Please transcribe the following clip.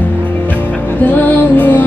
The